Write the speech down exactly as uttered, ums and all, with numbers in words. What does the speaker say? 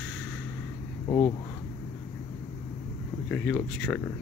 Oh. Okay, he looks triggered.